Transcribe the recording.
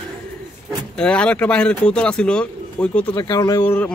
আর একটা বাইরের কবুতর আছিল, ওই কবুতরটার কারণে ওর।